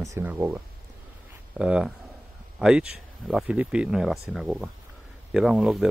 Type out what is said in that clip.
În sinagogă. Aici, la Filipii, nu era sinagogă. Era un loc de